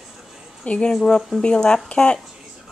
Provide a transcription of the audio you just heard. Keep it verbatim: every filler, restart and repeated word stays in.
You gonna grow up and be a lap cat?